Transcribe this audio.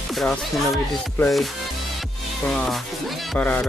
Krásný nový displej, plná paráda.